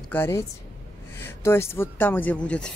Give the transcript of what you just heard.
Гореть. То есть вот там, где будет